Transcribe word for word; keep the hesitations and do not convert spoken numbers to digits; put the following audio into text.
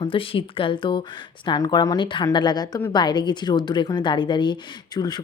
এখন তো শীতকাল, তো স্নান করা মানে ঠান্ডা লাগা। তো আমি বাইরে গেছি রোদ্দুরে, এখানে দাঁড়িয়ে দাঁড়িয়ে চুল।